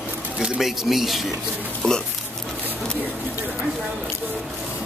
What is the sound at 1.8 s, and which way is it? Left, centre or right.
Speech, centre.